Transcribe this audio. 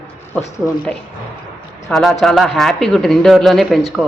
వస్తూ ఉంటాయి. చాలా చాలా హ్యాపీగా ఉంటుంది ఇండోర్లోనే పెంచుకోవాలి.